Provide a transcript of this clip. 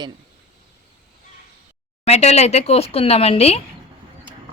టమాటోలు అయితే కోసుకుందామండి.